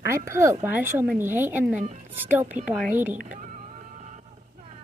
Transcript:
I put why so many hate and then still people are hating.